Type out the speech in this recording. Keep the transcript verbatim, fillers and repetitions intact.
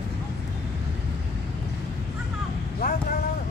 ឡើងឡើងឡើង។